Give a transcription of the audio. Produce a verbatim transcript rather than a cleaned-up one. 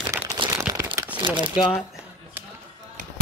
See what I got.